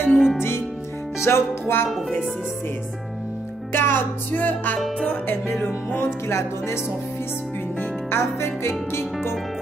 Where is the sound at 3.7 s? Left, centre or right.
Left.